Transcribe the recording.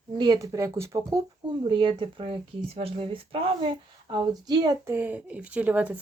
Мріяти про якусь покупку, мріяти про якісь важливі справи, а от діяти і втілювати.